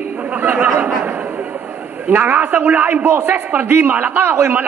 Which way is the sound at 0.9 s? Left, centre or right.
Right.